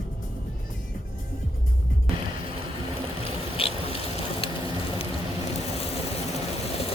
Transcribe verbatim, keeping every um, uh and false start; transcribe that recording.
(no speech)